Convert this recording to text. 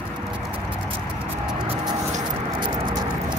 (no speech)